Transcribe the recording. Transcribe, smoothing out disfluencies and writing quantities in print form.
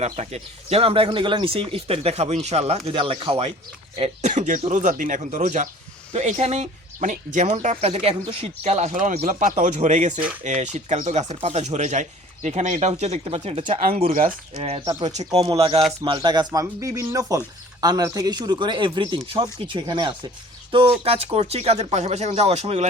আপনাকে। যেমন আমরা এখন এগুলো নিচেই ইফতারিতে খাবো ইনশাআল্লাহ, যদি আল্লাহ খাওয়াই। যেহেতু রোজার দিন, এখন তো রোজা। তো এখানে মানে যেমনটা আপনাদেরকে, এখন তো শীতকাল, আসলে অনেকগুলো পাতাও ঝরে গেছে। শীতকালে তো গাছের পাতা ঝরে যায়। তো এখানে এটা হচ্ছে দেখতে পাচ্ছেন, এটা হচ্ছে আঙ্গুর গাছ, তারপর হচ্ছে কমলা গাছ, মালটা গাছ, বিভিন্ন ফল, আনার থেকে শুরু করে এভরিথিং সব কিছু এখানে আছে। তো কাজ করছি, কাজের পাশাপাশি এখন যাওয়ার সময় এগুলো।